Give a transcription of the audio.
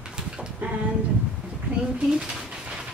And a clean piece.